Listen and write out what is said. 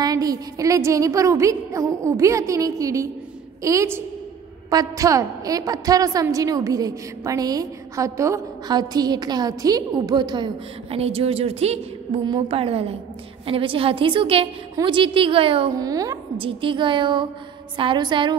ગાંડી એટલે જેની પર ઊભી ઊભી હતી ને કીડી, એ જ પથ્થર, એ પથ્થરો સમજીને ઊભી રહી, પણ એ હતો હાથી. એટલે હાથી ઊભો થયો અને જોર જોરથી બૂમો પાડવા લાગ્યો. અને પછી હાથી શું કહે? હું જીતી ગયો, હું જીતી ગયો, સારું સારું.